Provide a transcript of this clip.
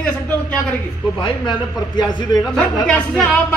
दे सकते हो, क्या करेगी? तो भाई मैंने प्रत्याशी देगा। सर, प्रत्याशी से आप।